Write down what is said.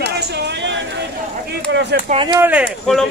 Aquí con los españoles, con los